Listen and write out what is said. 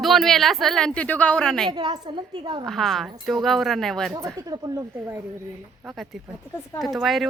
दोन वेळ असेल आणि ते तो गावरा नाही. वेगळं असेल ना ती गावरान. हा, तो गावरा नाही वरचा. तिकडे पण लोंबतंय वायरीवर गेलं. बघा ते पण. आता कसं काढायचं? तो वायरी.